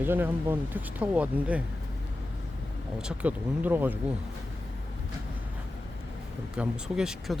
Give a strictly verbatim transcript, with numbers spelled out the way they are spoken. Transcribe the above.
예전에 한번 택시 타고 왔는데 어, 찾기가 너무 힘들어가지고 이렇게 한번 소개시켜.